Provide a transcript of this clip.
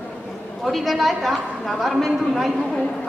Hori dela eta, nabarmendu nahi dugu.